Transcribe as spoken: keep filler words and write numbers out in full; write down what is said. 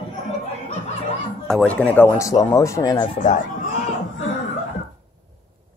I was gonna go in slow motion and I forgot.